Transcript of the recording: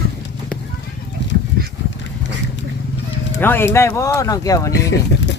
ย่อเองได้บ่น้องแก้ววันนี้นี่?